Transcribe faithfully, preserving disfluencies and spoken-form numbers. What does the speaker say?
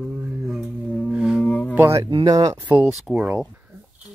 But not full squirrel.